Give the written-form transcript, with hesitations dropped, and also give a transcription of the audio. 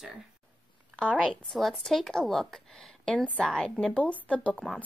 Alright, so let's take a look inside Nibbles the Book Monster.